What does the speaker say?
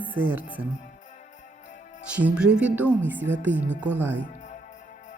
Серцем. Чим же відомий святий Миколай?